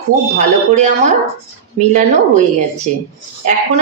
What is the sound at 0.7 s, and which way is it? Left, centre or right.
Speech, right.